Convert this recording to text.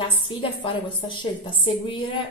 La sfida è fare questa scelta, seguire.